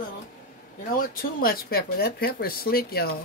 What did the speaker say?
You know what? Too much pepper. That pepper is slick, y'all.